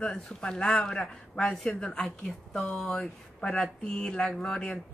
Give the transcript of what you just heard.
En su palabra, va diciendo, aquí estoy, para ti la gloria.